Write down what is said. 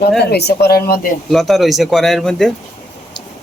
লতা রয়েছে কড়াইয়ের মধ্যে। লতা রয়েছে কড়াইয়ের মধ্যে।